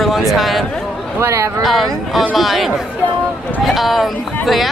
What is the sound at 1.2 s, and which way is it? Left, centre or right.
Speech, right.